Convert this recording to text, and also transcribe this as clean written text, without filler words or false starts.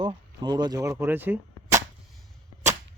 মুড়ো জোগাড় করেছি।